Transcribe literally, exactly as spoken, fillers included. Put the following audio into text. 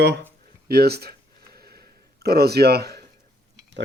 Jest korozja.